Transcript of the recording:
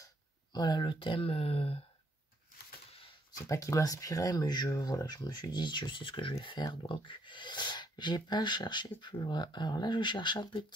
Voilà, le thème, c'est pas qui m'inspirait, mais voilà, je me suis dit, je sais ce que je vais faire, donc j'ai pas cherché plus loin. Alors là, je cherche un petit.